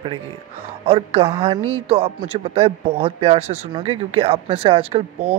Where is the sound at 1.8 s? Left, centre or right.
Right.